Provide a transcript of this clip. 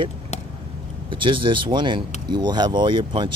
Which is this one, and you will have all your punches.